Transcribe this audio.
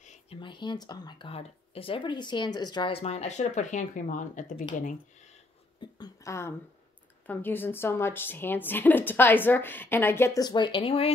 And my hands, oh my God, is everybody's hands as dry as mine? I should have put hand cream on at the beginning. From using so much hand sanitizer, and I get this way anyway.